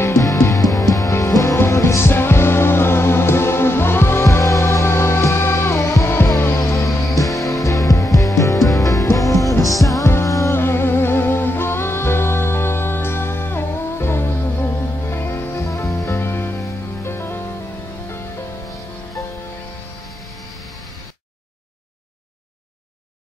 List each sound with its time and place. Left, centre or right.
0.0 s music: left
10.5 s music: left
16.2 s music: left